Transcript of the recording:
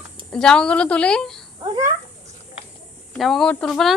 জামাগুলো তুলি, জামা কাপড় তুলবো না।